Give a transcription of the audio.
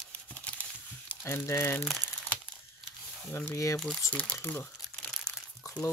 And then you're going to be able to close.